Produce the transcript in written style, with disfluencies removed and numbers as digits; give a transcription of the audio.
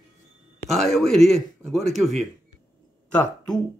Ah, é o erê, agora que eu vi. Tatu.